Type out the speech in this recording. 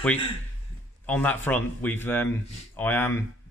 On that front, I am.